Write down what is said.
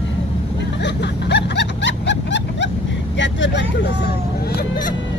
Jatuh dua.